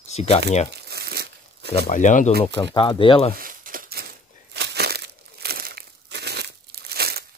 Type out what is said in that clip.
Cigarrinha trabalhando no cantar dela.